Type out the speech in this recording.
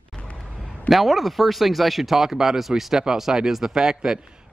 Now, one of the first things I should talk about as we step outside is the fact that